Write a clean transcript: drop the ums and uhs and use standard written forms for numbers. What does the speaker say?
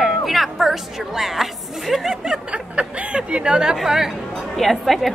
If you're not first, you're last. Do you know that part? Yes, I do.